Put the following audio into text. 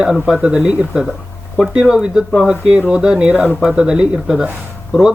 ಅನುಪಾತದಲ್ಲಿ ಇರ್ತದ. ಕೊಟ್ಟಿರುವ ವಿದ್ಯುತ್ ಪ್ರವಾಹಕ್ಕೆ ರೋಧ ನೇರ ಅನುಪಾತದಲ್ಲಿ ಇರ್ತದ. ರೋಧ.